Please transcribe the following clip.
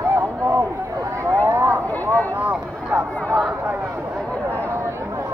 Sóng không? Có, đúng không nào? Cả.